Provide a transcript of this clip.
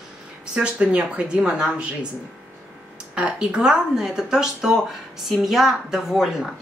Все, что необходимо нам в жизни. И главное, это то, что семья довольна.